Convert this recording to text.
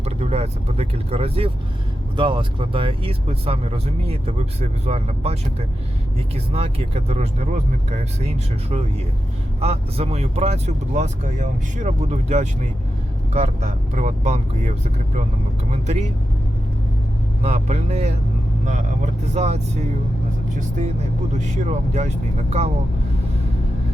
Придивляється по декілька разів, вдало складає іспит, самі розумієте, ви все візуально бачите, які знаки, яка дорожня розмітка і все інше, що є. А за мою працю, будь ласка, я вам щиро буду вдячний. Карта Приватбанку є в закріпленому коментарі. На пальне, на амортизацію, на запчастини. Буду щиро вам вдячний, на каву.